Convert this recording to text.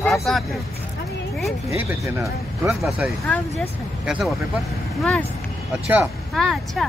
आप कहाँ थे? यहीं पे थे ना? तुरंत बस आई? हाँ, जस्ट। कैसा हुआ पेपर? मस्त। अच्छा? हाँ, अच्छा।